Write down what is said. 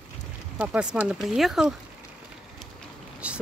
Папа Османа приехал.